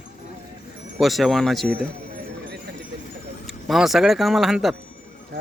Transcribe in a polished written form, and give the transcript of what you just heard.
कोशा वानाचे इथं. मामा, सगळ्या कामाला हाणतात.